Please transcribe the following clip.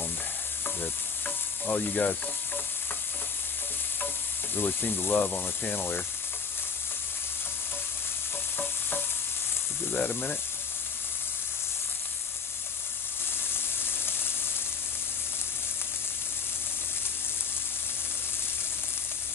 That all you guys really seem to love on the channel here. Give that a minute.